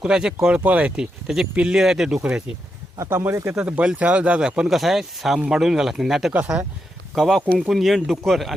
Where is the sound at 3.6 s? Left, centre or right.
Centre.